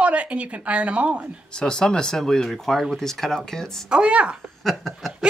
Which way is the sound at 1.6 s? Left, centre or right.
Centre.